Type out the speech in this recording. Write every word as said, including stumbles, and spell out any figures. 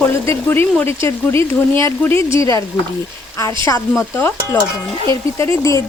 হলুদের গুঁড়ি, মরিচের গুঁড়ি, ধনিয়ার গুঁড়ি, জিরার গুঁড়ি আর স্বাদ মতো লবণ। এর ভিতরে দিয়ে।